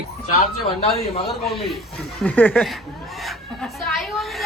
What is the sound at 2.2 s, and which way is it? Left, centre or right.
A man's voice, centre.